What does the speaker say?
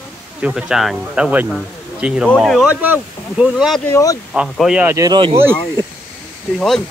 ជួសកចាញទៅវិញជិះរមាក់ ជួយរុញបង ជួយសាលាជួយរុញ អស់អង្គុយជួយរុញ ជួយរុញ។